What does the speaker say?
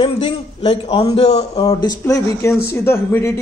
Same thing, like on the display we can see the humidity.